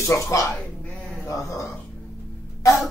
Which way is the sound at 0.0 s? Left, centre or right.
Left.